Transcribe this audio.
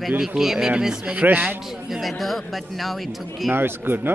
When we came, it was very bad, the weather, but now it's okay. Now it's good, no?